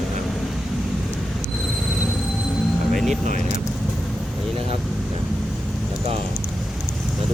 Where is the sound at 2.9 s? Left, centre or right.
Centre.